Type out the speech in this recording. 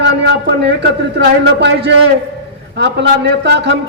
आणि आपण एकत्रित राहिलं पाहिजे. आपला नेता खम.